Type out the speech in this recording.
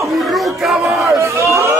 Urruka Bars.